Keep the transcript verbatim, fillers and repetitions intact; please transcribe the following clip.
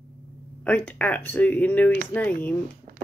I absolutely knew his name.